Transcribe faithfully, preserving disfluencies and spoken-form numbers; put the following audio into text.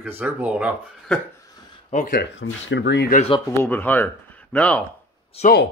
Because they're blowing up. Okay, I'm just gonna bring you guys up a little bit higher. Now, so.